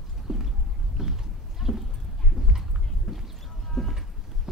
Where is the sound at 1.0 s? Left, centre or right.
Centre.